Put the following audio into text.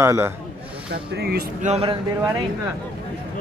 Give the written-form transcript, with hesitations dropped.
Mayli. To'xtab turing, Yusuf nomerini berib yuboring.